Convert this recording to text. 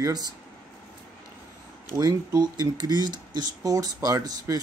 Years owing to increased sports participation.